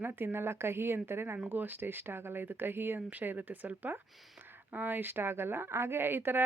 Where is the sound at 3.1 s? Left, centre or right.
Right.